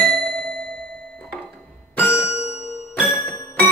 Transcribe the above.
(no speech)